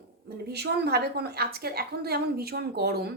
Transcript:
মানে ভীষণভাবে কোনো আজকে এখন তো যেমন ভীষণ গরম।